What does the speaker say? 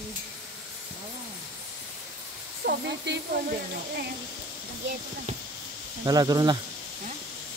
So beautiful. Yes. Dah lah, turunlah.